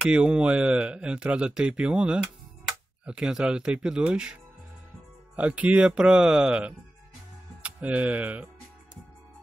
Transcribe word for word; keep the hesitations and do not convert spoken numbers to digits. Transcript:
Q um é entrada tape um, né? Aqui é a entrada tape dois. Aqui é para é,